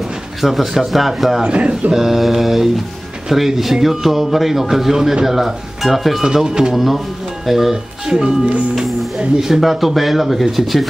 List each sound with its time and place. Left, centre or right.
0.4 s speech: centre
1.4 s a man's voice: right
2.0 s a man's voice: centre
6.2 s a man's voice: centre
6.7 s a man's voice: centre